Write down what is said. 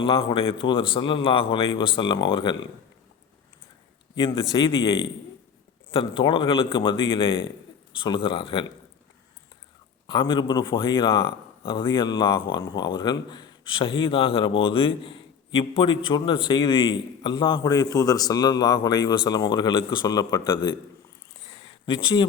அல்லாஹுடைய தூதர் ஸல்லல்லாஹு அலைஹி வஸல்லம் அவர்கள் இந்த செய்தியை தன் தோழர்களுக்கு மத்தியிலே சொல்கிறார்கள். ஆமிர் இப்னு ஃபுஹைரா ரலியல்லாஹு அன்ஹு அவர்கள் ஷஹீதாகிற போது இப்படி சொன்ன செய்தி அல்லாஹுடைய தூதர் ஸல்லல்லாஹு அலைஹி வஸல்லம் அவர்களுக்கு சொல்லப்பட்டது. நிச்சயம்.